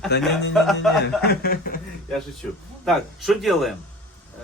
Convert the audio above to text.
Та ні, ні, ні, ні, ні. Я шучу. Так, что делаем?